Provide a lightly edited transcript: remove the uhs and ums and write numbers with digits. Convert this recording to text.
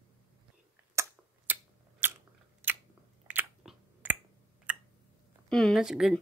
That's good.